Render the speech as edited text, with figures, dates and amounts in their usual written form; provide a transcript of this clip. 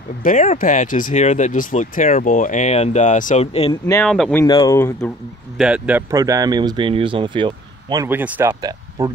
bare patches here that just look terrible. And now that we know that prodiamine was being used on the field, one, we can stop that.